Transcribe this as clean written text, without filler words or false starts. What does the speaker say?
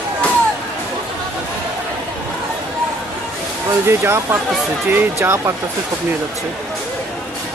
যে যা পারতেছে, যে যা পারতেছে সব নিয়ে যাচ্ছে।